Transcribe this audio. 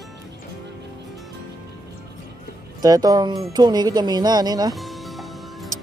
แต่ตอนช่วงนี้ก็จะมีหน้านี้นะ